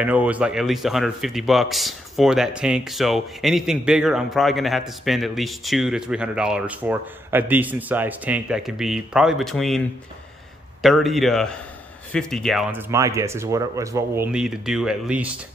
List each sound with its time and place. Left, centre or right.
0.0 s a man's voice: centre